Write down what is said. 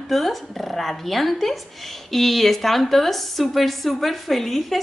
Todos radiantes y estaban todos súper, súper felices.